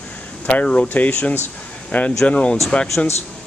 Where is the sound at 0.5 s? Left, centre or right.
Left.